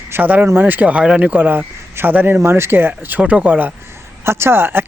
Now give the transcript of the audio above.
সাধারণ মানুষকে হয়রানি করা, সাধারণ মানুষকে ছোট করা। আচ্ছা।